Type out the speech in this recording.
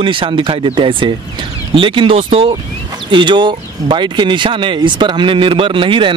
निशान दिखाई देते हैं ऐसे। लेकिन दोस्तों ये जो बाइट के निशान है इस पर हमने निर्भर नहीं रहना।